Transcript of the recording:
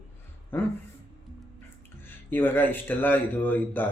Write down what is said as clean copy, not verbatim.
ಇವಾಗ ಇಷ್ಟೆಲ್ಲ ಇದು ಇದ್ದಾಗ.